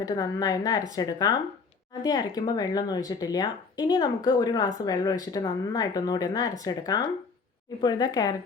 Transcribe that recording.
എന്നിട്ട് നന്നായി ഒന്ന് അരച്ചെടുക്കാം. ആദ്യം അരയ്ക്കുമ്പോൾ വെള്ളമൊന്നും ഒഴിച്ചിട്ടില്ല. ഇനി നമുക്ക് ഒരു ഗ്ലാസ് വെള്ളം ഒഴിച്ചിട്ട് നന്നായിട്ടൊന്നുകൂടി ഒന്ന് അരച്ചെടുക്കാം. ഇപ്പോഴത്തെ ക്യാരറ്റ്.